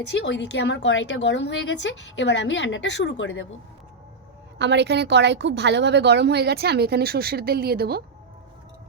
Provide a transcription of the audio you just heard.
ওইদিকে আমার কড়াইটা গরম হয়ে গেছে, এবার আমি রান্নাটা শুরু করে দেব। আমার এখানে কড়াই খুব ভালোভাবে গরম হয়ে গেছে, আমি এখানে সর্ষের তেল দিয়ে দেবো।